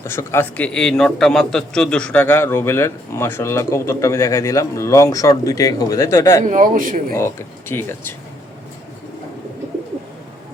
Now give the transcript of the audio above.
দর্শক, আজকে এই নটটা মাত্র 1400 টাকা রোবেলের। মাশাআল্লাহ, কবুতরটা আমি দেখাই দিলাম। লং শর্ট দুইটাই হবে, তাই তো এটা? অবশ্যই ভাই। ওকে, ঠিক আছে।